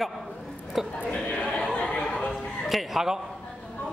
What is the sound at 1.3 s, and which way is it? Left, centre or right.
Chatter, centre.